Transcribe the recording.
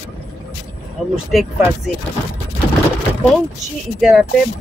Vamos ter que fazer Ponte Igarapé.